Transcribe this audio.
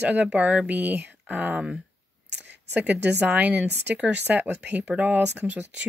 These are the Barbie, it's like a design and sticker set with Paperdolls. Comes with 2